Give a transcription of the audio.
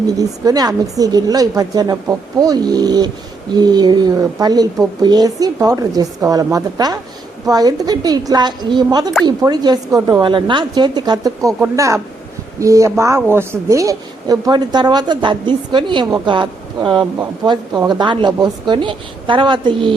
తీసుకొని ఆ మిక్సీ గిన్నెలో ఈ పచ్చెనపప్పు, ఈ పల్లీల పప్పు వేసి పౌడర్ చేసుకోవాలి మొదట. ఎందుకంటే ఇట్లా ఈ మొదట ఈ పొడి చేసుకోవటం వలన చేతికి అతుక్కోకుండా ఈ బాగా వస్తుంది. పొడి తర్వాత దాన్ని తీసుకొని ఒక దానిలో పోసుకొని తర్వాత ఈ.